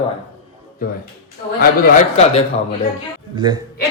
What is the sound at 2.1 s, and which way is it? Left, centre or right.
Speech, left.